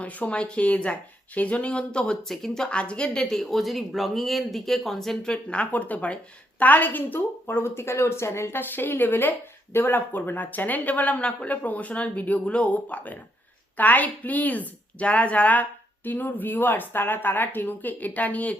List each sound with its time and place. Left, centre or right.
0.0 s speech: left
2.2 s speech: centre
2.6 s speech: left
3.2 s speech: centre; by 7.2 s left
7.4 s speech: left
8.5 s speech: left
11.2 s speech: left
16.0 s speech: left